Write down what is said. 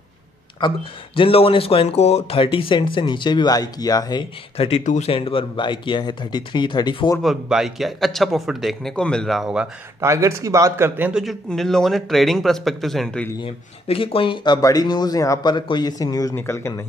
अब जिन लोगों ने इस कॉइन को 30 सेंट से नीचे भी बाई किया है, 32 सेंट पर बाई किया है, 33, 34 पर बाई किया है, अच्छा प्रॉफिट देखने को मिल रहा होगा। टारगेट्स की बात करते हैं तो जिन लोगों ने ट्रेडिंग पर्सपेक्टिव से एंट्री ली है, देखिए कोई बड़ी न्यूज़ यहाँ पर कोई ऐसी न्यूज़ निकल के नहीं।